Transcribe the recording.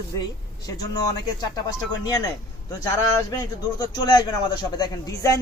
দিই, সেজন্য অনেকে চারটা পাঁচটা করে নিয়ে নেয়। তো যারা আসবেন একটু দ্রুত চলে আসবেন আমাদের শপে। দেখেন ডিজাইন।